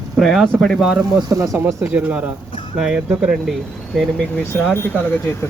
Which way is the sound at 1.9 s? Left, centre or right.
Right.